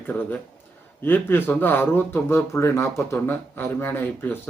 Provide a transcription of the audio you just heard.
இருக்கிறது. இபிஎஸ் வந்து 69.41, அருமையான இபிஎஸ்.